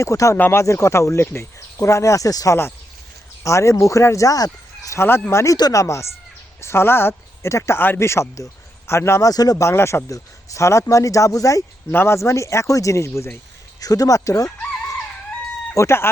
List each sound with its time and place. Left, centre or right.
0.0 s speech: left
4.9 s speech: left
9.3 s speech: left
9.6 s speech: left
11.9 s speech: left
13.7 s speech: left
15.7 s speech: left